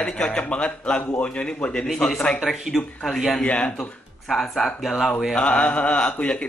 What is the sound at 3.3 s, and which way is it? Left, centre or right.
Speech, left.